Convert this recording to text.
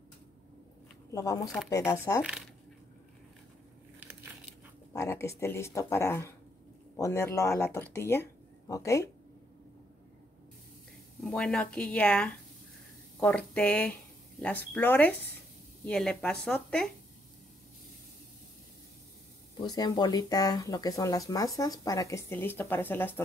Lo vamos a pedazar para que esté listo para ponerlo a la tortilla, ¿ok? Bueno, aquí ya corté las flores y el epazote. Puse en bolita lo que son las masas para que esté listo para hacer las tortillas.